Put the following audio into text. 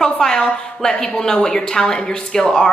Profile, let people know what your talent and your skill are.